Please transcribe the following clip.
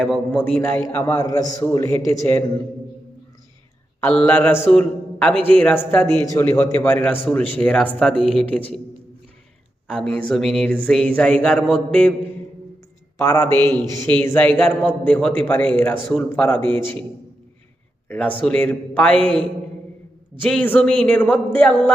এবং মদিনায় আমার রাসূল হেঁটেছেন। আল্লাহ রাসূল, আমি যেই রাস্তা দিয়ে চলি হতে পারে রাসূল সে রাস্তা দিয়ে হেঁটেছে। আমি জমিনের যেই জায়গার মধ্যে পাড়া দেই সেই জায়গার মধ্যে হতে পারে রাসূল পাড়া দিয়েছে। রাসূলের পায়ে যেই জমিনের মধ্যে আল্লাহ।